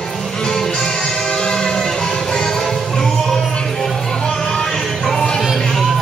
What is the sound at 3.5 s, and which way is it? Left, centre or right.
Music, centre.